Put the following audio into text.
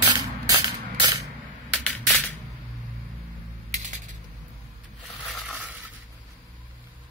(no speech)